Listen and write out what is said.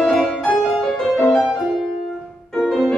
(no speech)